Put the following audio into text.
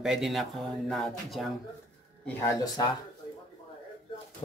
Pwede na ko natin siyang ihalo sa.